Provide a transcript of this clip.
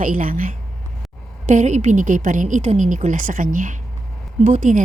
Kailangan. Pero ibinigay pa rin ito ni Nicolas sa kanya. Buti na